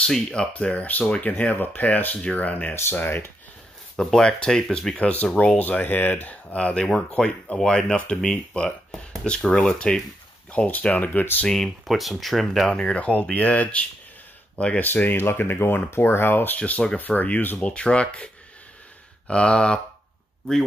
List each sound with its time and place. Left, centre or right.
0.0 s speech: centre
0.8 s speech: left
3.9 s speech: centre
5.1 s speech: left
6.5 s speech: left
10.7 s speech: left
11.4 s speech: centre
12.6 s speech: left
14.8 s speech: left
16.5 s speech: left
17.6 s speech: centre